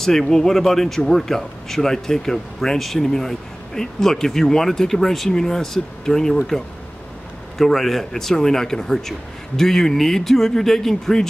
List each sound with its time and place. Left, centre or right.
0.0 s speech: centre